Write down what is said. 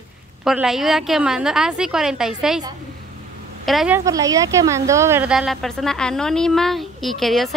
Por la ayuda que mandó. Ah, sí, 46. Gracias por la ayuda que mandó, ¿verdad? La persona anónima, y que Dios se